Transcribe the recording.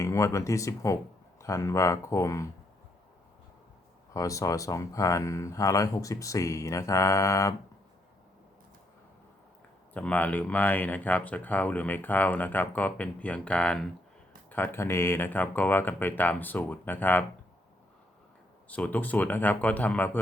งวดวันที่ 16 ธันวาคม พศ 2564 นะครับ จะมาหรือไม่นะครับ จะเข้าหรือไม่เข้านะครับ ก็เป็นเพียงการ คาดคะเนนะครับ ก็ว่ากันไปตามสูตรนะครับ สูตรทุกสูตรนะครับ ก็ทำมาเพื่อ